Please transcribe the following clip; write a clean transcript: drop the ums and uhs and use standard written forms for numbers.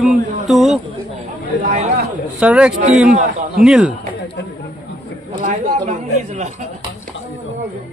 2, Sarex team nil.